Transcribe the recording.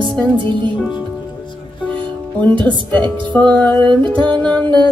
Wenn sie lieb und respektvoll miteinander.